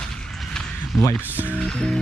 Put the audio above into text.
Vibes.